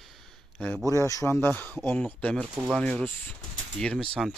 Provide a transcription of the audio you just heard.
Buraya şu anda onluk demir kullanıyoruz. 20 santim.